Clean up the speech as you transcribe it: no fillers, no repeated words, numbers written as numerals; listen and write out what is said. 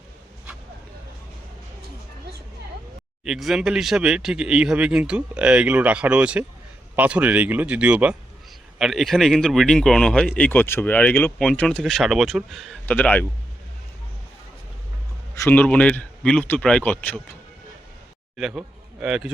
Example হিসাবে ঠিক এইভাবে কিন্তু এগুলো রাখা রয়েছে, পাথরের এইগুলো যদিও বা। আর এখানে কিন্তু ব্রিডিং করানো হয় এই কচ্ছপের। আর এগুলো 55 থেকে 60 বছর তাদের আয়ু। সুন্দরবনের বিলুপ্ত প্রায় কচ্ছপ। দেখো কিছু।